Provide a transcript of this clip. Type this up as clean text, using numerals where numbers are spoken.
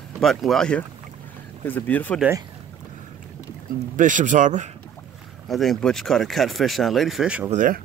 But we're out here. It's a beautiful day. Bishop's Harbor. I think Butch caught a catfish and a ladyfish over there.